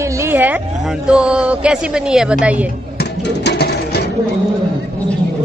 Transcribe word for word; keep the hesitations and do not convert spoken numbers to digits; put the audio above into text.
ली है तो कैसी बनी है बताइए।